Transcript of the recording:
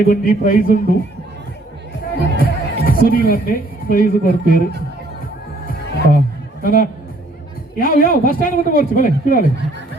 ಒಂಜಿ ಪ್ರೈಸ್ ಉಂಡು. ಸುನೀಲ್ ಅನ್ನೆ ಪ್ರೈಸ್ ಕೊಡ್ತೇರು. ನನ್ನ ಯಾವ ಯಾವ ಬಸ್ ಸ್ಟ್ಯಾಂಡ್ ಬಿಟ್ಟು ಬರ್ತಿ ಬಲೆ ಪಿರಾಲೆ.